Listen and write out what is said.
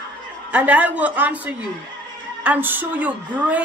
And I will answer you and show you great.